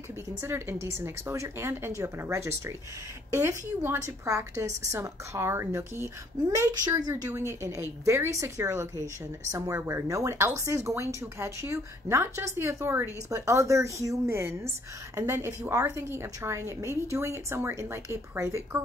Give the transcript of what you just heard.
Could be considered indecent exposure and end you up in a registry. If you want to practice some car nookie, make sure you're doing it in a very secure location, somewhere where no one else is going to catch you, not just the authorities, but other humans. And then if you are thinking of trying it, maybe doing it somewhere in like a private